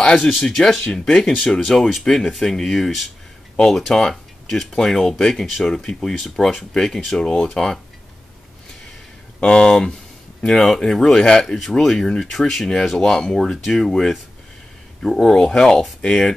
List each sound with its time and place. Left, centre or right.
0.0 s speech: centre
0.4 s speech: centre
9.4 s speech: centre
15.2 s speech: centre